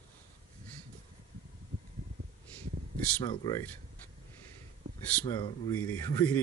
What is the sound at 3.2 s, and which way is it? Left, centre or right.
Speech, centre.